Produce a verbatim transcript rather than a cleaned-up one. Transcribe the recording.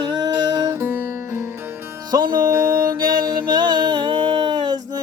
Sonu gelmez.